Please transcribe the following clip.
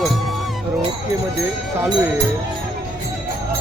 तर ओके मध्ये चालू आहे.